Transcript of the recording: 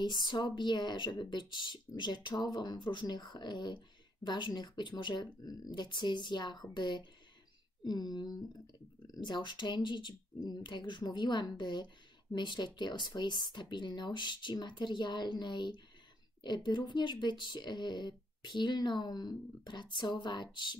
Sobie, żeby być rzeczową w różnych ważnych być może decyzjach, by zaoszczędzić, tak jak już mówiłam, by myśleć tutaj o swojej stabilności materialnej, by również być pilną, pracować,